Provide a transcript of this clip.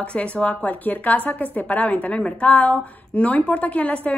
Acceso a cualquier casa que esté para venta en el mercado, no importa quién la esté.